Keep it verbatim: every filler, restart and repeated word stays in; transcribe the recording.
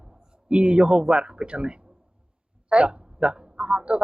І його вверх потяни. Цей? Да, да. Ага, то.